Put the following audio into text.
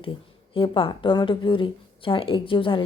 हे पहा, tomato puree छान एकजीव झालेली.